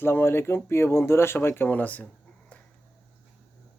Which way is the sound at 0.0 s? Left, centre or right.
Left.